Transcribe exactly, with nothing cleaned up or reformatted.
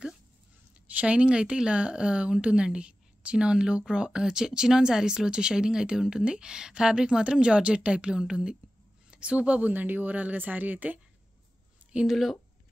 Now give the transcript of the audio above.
Shining అయితే ఇలా ఉంటుందండి. చినాన్లో క్రా చినాన్ శారీస్లో వచ్చే షైనింగ్ అయితే ఉంటుంది. ఫ్యాబ్రిక్ మాత్రం జార్జెట్ టైప్లో ఉంటుంది. సూపర్బ్ ఉందండి ఓవరాల్గా శారీ అయితే. ఇందులో.